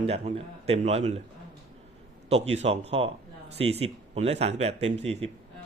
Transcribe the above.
ญัติพวกเนี้ยเต็ม100หมดเลย ตกอยู่สองข้อ40ผมได้38เต็ม40